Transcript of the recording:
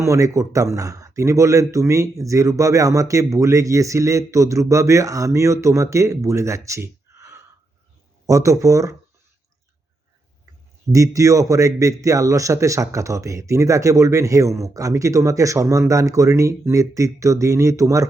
মনে করতাম না। তিনি বললেন, তুমি যেরূপভাবে আমাকে ভুলে গিয়েছিলে তদ্রূপভাবে আমিও তোমাকে ভুলে যাচ্ছি। অতঃপর দ্বিতীয় অপর এক ব্যক্তি আল্লাহর সাথে সাক্ষাৎ হবে। তিনি তাকে বলবেন, হে অমুক, আমি কি তোমাকে সম্মান দান করিনি, নেতৃত্ব দিইনি, তোমার